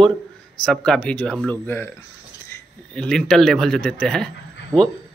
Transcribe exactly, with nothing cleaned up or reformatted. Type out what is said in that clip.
सबका भी जो हम लोग लिंटल लेवल जो देते हैं वो।